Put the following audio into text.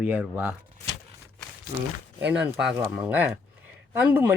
உயர்வா? என்னன்னு பார்க்கலாமாங்க. அன்புமணி.